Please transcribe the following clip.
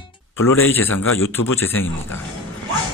블루레이 재생과 유튜브 재생입니다.